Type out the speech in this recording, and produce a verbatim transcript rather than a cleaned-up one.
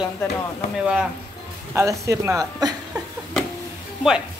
No, no me va a decir nada. Bueno.